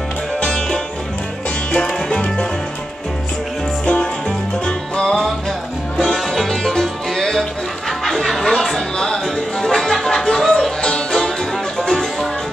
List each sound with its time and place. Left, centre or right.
0.4 s music: centre
1.8 s music: left
3.8 s music: left
6.0 s music: centre